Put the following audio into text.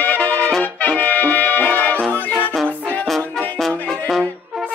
Al infierno a la gloria no sé dónde yo me iré.